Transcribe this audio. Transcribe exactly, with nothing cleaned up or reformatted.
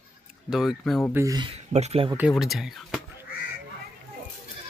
दो वीक में वो भी बटरफ्लाई होके उड़ जाएगा।